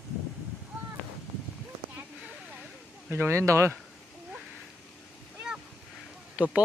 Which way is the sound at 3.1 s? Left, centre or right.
Right.